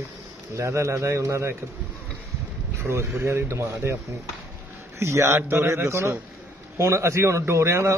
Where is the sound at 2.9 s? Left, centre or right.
Right.